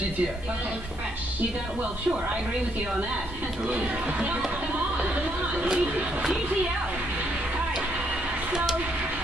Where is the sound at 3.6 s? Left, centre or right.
Right.